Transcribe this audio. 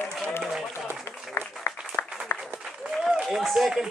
In second